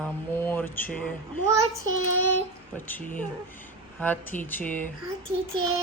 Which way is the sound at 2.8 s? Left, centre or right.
Centre.